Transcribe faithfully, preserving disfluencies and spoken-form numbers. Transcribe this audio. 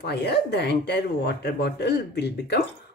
Fire, the entire water bottle will become